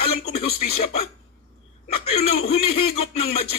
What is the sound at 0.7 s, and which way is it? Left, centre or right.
Music, left.